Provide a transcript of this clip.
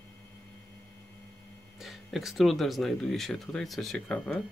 Ekstruder znajduje się tutaj, co ciekawe.